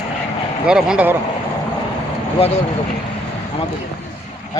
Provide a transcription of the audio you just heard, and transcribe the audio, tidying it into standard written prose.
ধরো ফোনটা ধরো, দু হাতে করে ভিডিও করো। আমাদের।